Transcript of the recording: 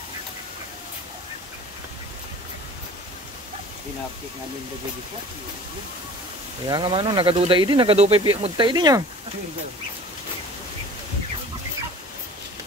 Pinapik ngamin da di ko. Kaya nga, Manong, nagaduda idi, nagadu pay piyak mo ta idi niya.